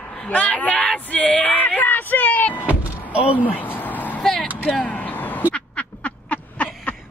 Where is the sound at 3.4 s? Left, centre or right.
Left.